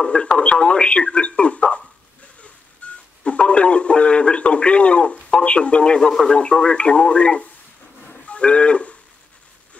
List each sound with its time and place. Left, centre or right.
0.0 s speech: centre
2.8 s telephone dialing: left
3.3 s speech: left
5.9 s speech: centre
6.3 s speech: left
8.3 s livestock: left